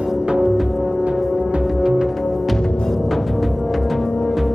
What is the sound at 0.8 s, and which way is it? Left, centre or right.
Music, right.